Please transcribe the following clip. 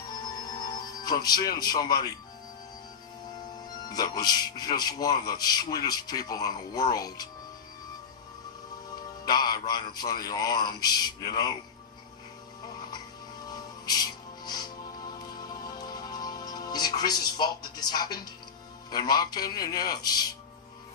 From seeing somebody that was just one of the sweetest people in the world die right in front of your arms, you know. Is it Chris's fault that this happened? In my opinion, yes.